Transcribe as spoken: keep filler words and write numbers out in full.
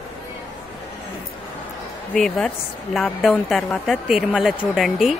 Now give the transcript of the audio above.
Weavers, lockdown తర్వాత తిరుమల చూడండి.